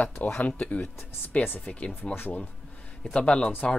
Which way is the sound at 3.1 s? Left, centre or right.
Centre.